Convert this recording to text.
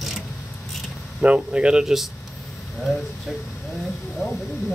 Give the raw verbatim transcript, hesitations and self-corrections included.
No, I gotta just... Uh, check. I don't think.